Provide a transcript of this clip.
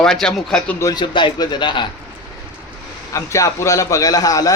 भावाच्या मुखातून दोन शब्द ऐकू दे ना. हा आमच्या अपुराला बघायला हा आला.